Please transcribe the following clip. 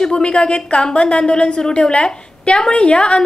भूमिका घेत कामबंद आंदोलन सुरू ठेवलं आहे. त्यामुळे या